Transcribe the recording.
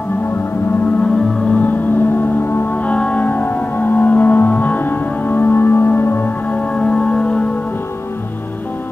(no speech)